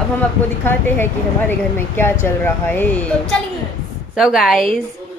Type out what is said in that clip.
अब हम आपको दिखाते हैं कि हमारे घर में क्या चल रहा है। तो चलिए। So guys,